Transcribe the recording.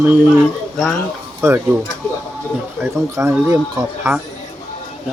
มีร้านเปิดอยู่ เนี่ยใครต้องการเลี่ยมกรอบพระ